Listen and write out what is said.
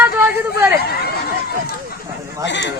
தோக்குது பாரு.